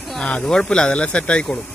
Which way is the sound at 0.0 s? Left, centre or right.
Centre.